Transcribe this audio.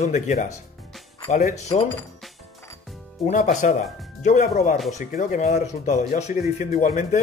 Donde quieras, ¿vale? Son una pasada. Yo voy a probarlos y creo que me va a dar resultado. Ya os iré diciendo igualmente.